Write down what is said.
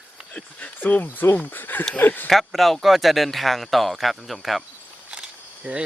ซุ่มซุ่ม ครับเราก็จะเดินทางต่อครับท่านผู้ชมครับ